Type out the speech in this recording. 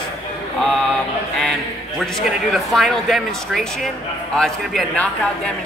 And we're just gonna do the final demonstration. It's gonna be a knockout demonstration.